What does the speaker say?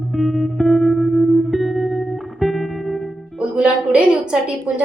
Ulgulan today न्यूजसाठी पुंजा.